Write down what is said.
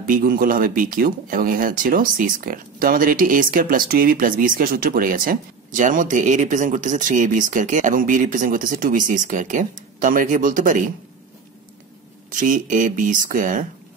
B গুণ করলে হবে বি কিউব এবং এখানে ছিল সি স্কোয়ার। তো আমাদের এটি a square plus 2ab plus b square সূত্রে পড়ে গেছে, যার মধ্যে এ রিপ্রেজেন্ট করতেছে 3ab স্কোয়ারকে এবং বি রিপ্রেজেন্ট করতেছে 2bc স্কোয়ারকে। তো আমরা একে বলতে পারি 3ab square.